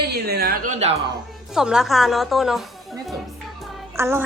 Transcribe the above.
ได้ยินเลยนะต้นดาวเอา สมราคาเนาะโตเนาะ ไม่สม อร่อย.